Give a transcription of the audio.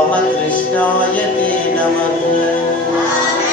रामकृष्णाय ते नमः।